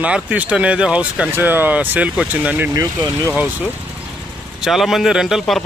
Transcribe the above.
North east అనేది house సేల్కి వచ్చిందండి. New house. చాలామంది రెంటల్ పర్పస్.